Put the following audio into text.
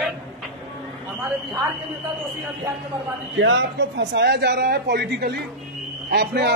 हमारे बिहार के नेता दोषी हैं बिहार के बर्बादी। क्या आपको फंसाया जा रहा है पॉलिटिकली? आपने।